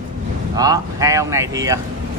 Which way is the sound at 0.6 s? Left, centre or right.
Centre.